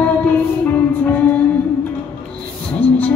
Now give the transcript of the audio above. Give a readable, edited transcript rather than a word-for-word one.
的影子。